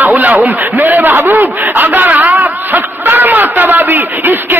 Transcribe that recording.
लहुम। मेरे महबूब, अगर आप 70 मर्तबा भी इसके।